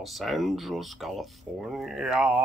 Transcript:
Los Angeles, California.